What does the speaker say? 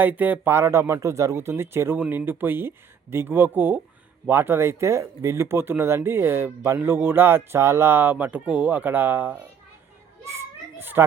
అయితే పారడం అంటూ జరుగుతుంది. చెరువు నిండిపోయి దిగువకు వాటర్ అయితే వెళ్ళిపోతున్నదండి. బండ్లు కూడా చాలా మటుకు అక్కడ స్టక్.